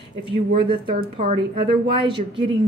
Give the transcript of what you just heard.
If you were the third party. Otherwise, you're getting